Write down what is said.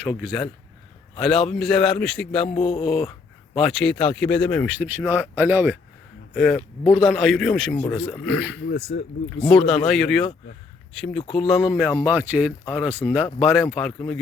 Çok güzel. Ali abimize vermiştik. Ben bu bahçeyi takip edememiştim. Şimdi Ali abi buradan ayırıyor mu şimdi burası? Burası Buradan ayırıyor. Şimdi kullanılmayan bahçe arasında barem farkını.